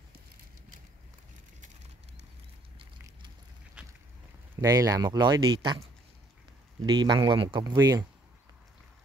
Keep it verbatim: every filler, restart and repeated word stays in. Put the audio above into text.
Đây là một lối đi tắt, đi băng qua một công viên.